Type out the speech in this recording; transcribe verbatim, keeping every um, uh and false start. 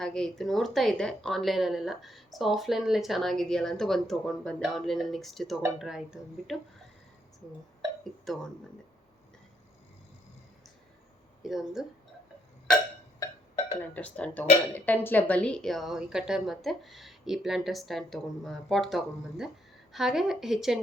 ಹಾಗೆ ಇತ್ತು. ನೋಡ್ತಾ ಇದ್ದೆ ಆನ್ಲೈನಲ್ಲೆಲ್ಲ. ಸೊ ಆಫ್ಲೈನಲ್ಲೇ ಚೆನ್ನಾಗಿದೆಯಲ್ಲ ಅಂತ ಬಂದು ತೊಗೊಂಡು ಬಂದೆ. ಆನ್ಲೈನಲ್ಲಿ ನೆಕ್ಸ್ಟ್ ತೊಗೊಂಡ್ರೆ ಆಯಿತು ಅಂದ್ಬಿಟ್ಟು ಸೊ ಇದು ತೊಗೊಂಡು ಬಂದೆ. ಇದೊಂದು ಪ್ಲಾಂಟರ್ ಸ್ಟ್ಯಾಂಡ್ ತೊಗೊಂಡು ಬಂದೆ. ಟೆನ್ ಕ್ಲಬ್ಬಲ್ಲಿ ಈ ಕಟರ್ ಮತ್ತು ಈ ಪ್ಲಾಂಟರ್ ಸ್ಟ್ಯಾಂಡ್ ತೊಗೊಂಡು, ಪಾಟ್ ತೊಗೊಂಡು ಬಂದೆ. ಹಾಗೆ ಹೆಚ್ ಎನ್.